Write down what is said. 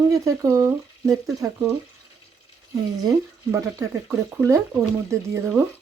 সঙ্গে থেকো, দেখতে থাকো। এই যে বাটারটা এক এক করে খুলে ওর মধ্যে দিয়ে দেবো।